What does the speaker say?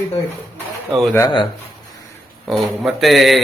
ಹೌದಾ? ಓ, ಮತ್ತೆ.